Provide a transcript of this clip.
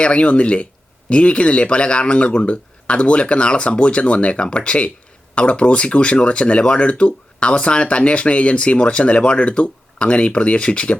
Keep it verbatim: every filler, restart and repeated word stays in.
ഇറങ്ങി വന്നില്ലേ, ജീവിക്കുന്നില്ലേ പല കാരണങ്ങൾ കൊണ്ട്. അതുപോലൊക്കെ നാളെ സംഭവിച്ചെന്ന് വന്നേക്കാം. പക്ഷേ അവിടെ പ്രോസിക്യൂഷൻ ഉറച്ച നിലപാടെടുത്തു, അവസാനത്തെ അന്വേഷണ ഏജൻസിയും ഉറച്ച നിലപാടെടുത്തു. അങ്ങനെ ഈ പ്രതിയെ ശിക്ഷിക്കപ്പെട്ടു.